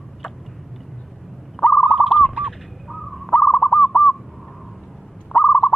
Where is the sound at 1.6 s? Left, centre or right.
Centre.